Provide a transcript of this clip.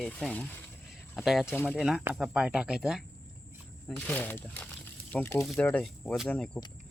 यायचं आहे ना. आता याच्यामध्ये ना असा पाय टाकायचा आणि खेळायचा, पण खूप जड आहे, वजन आहे खूप.